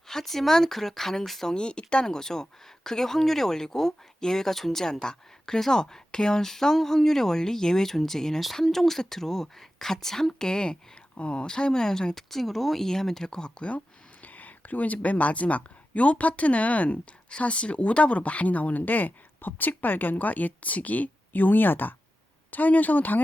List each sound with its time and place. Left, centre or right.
0.1 s speech: centre
1.5 s speech: left
2.0 s speech: centre
5.5 s speech: centre
5.8 s speech: left
6.4 s speech: centre
11.2 s speech: left
11.4 s speech: left
12.3 s speech: centre; by 13.5 s left
13.7 s a sound: left
15.0 s speech: left
17.4 s speech: left
22.5 s speech: left